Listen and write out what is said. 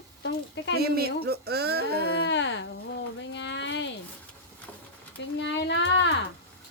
ตรงใกล้ๆ นี่มี มือหมิว ลูกเออ โอ้โหเป็นไง เป็นไงล่ะ